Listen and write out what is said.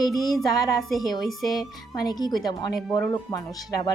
এডি যার আছে হে হইছে মানে কি কইতাম অনেক বড় লোক মানুষ। রাবার।